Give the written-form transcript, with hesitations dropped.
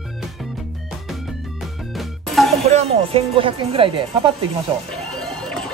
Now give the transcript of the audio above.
これはもう1500円ぐらいでパパッといきましょう。